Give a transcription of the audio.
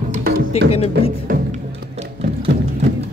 Ze tikken hem niet.